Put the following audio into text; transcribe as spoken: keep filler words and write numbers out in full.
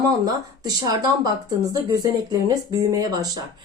Zamanla dışarıdan baktığınızda gözenekleriniz büyümeye başlar.